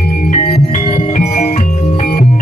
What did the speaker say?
(no speech)